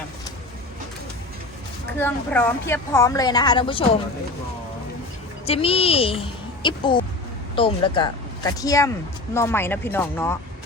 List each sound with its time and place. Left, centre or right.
2.0 s a woman's voice: centre
5.5 s a woman's voice: centre